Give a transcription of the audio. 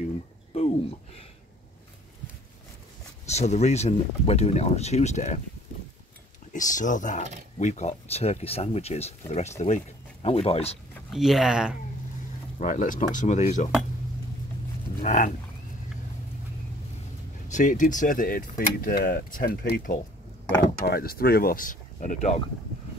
Boom. So the reason we're doing it on a Tuesday is so that we've got turkey sandwiches for the rest of the week. Haven't we, boys? Yeah. Right, let's knock some of these up. Man. See, it did say that it'd feed 10 people. Well, all right, there's three of us and a dog.